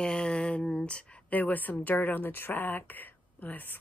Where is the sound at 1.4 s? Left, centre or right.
Left.